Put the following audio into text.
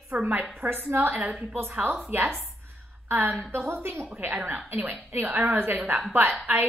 For my personal and other people's health, yes. The whole thing, okay, I don't know. Anyway, I don't know where I was getting with that, but I